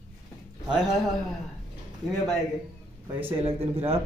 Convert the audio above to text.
ہائے ہائے ہائے ہائے، کیویں ٻہہ ڳئے؟ پیسے لڳدن بھرا۔